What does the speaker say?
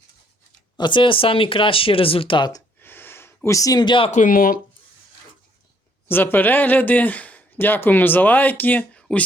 А це найкращий результат. Усім дякуємо за перегляди, дякуємо за лайки.